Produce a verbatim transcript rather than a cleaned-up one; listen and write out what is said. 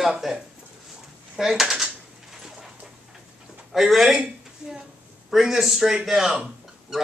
Got that. Okay? Are you ready? Yeah. Bring this straight down.